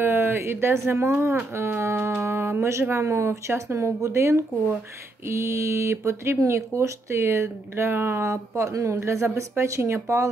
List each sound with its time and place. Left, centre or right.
0.0 s speech: right